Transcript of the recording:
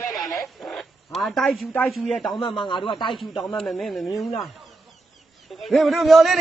ဟာတိုက်ဖြူတိုက်ဖြူရဲ့တောင်ဘက်မှာငါတို့ကတိုက်ဖြူတောင်ဘက်မယ်မင်းမမြင်ဘူးလားမင်းတို့မျောလေး။